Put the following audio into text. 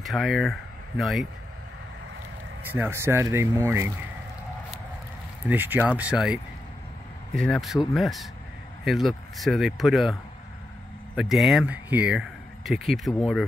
Entire night. It's now Saturday morning, and this job site is an absolute mess. It looked so they put a dam here to keep the water.